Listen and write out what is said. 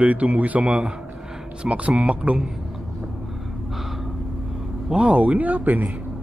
Ditumbuhi sama semak-semak dong. Wow, ini apa ini?